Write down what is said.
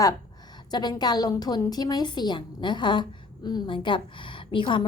จะเป็นการลงทุนที่ไม่เสี่ยงนะคะเหมือนกับมีความ